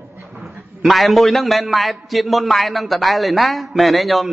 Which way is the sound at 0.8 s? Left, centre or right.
Centre.